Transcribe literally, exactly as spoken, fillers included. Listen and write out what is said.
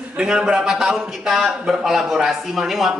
Dengan berapa tahun kita berkolaborasi, Ma, ini.